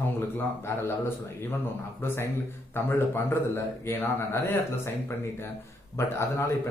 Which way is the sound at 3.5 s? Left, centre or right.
Left.